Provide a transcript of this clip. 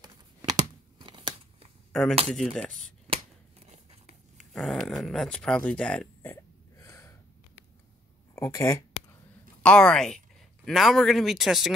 Or I meant to do this. That's probably that. Okay. Alright. Now we're going to be testing